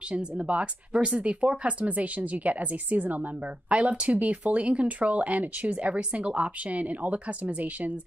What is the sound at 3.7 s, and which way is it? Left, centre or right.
Speech, centre.